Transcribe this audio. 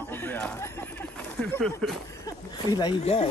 Pila higa.